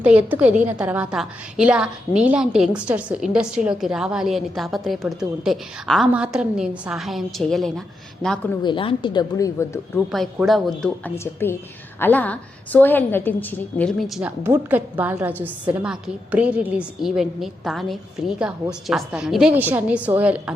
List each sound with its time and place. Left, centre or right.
0.0 s a woman's voice: centre
8.6 s speech: left
10.1 s a woman's voice: centre